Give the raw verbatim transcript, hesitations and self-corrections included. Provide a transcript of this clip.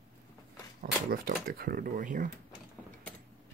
Also lift up the cutter door here.